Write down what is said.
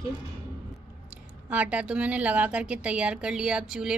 आटा तो मैंने लगा करके तैयार कर लिया। अब चूल्हे।